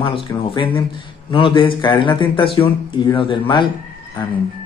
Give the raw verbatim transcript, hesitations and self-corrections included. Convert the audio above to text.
A los que nos ofenden. No nos dejes caer en la tentación y líbranos del mal. Amén.